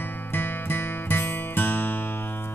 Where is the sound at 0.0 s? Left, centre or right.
Left.